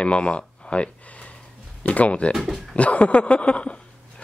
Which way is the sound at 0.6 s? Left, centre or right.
Left.